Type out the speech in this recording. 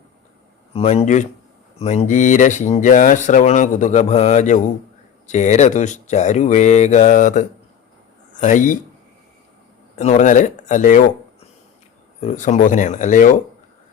മഞ്ജീരശിഞ്ചാശ്രവണ കുതുകഭാജൗ ചേരതുശ്ചാരുവേഗാത്. അയി എന്ന് പറഞ്ഞാൽ അല്ലയോ, ഒരു സംബോധനയാണ്. അല്ലയോ.